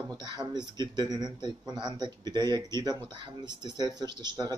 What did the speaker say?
متحمس جدا ان انت يكون عندك بداية جديدة، متحمس تسافر تشتغل.